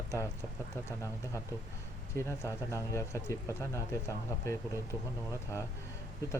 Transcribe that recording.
Sabbadasanaṃ gacchantu jinasāsanaṃ. Yā kāci patthanā tesaṃ sabbe pūrentu manorathā.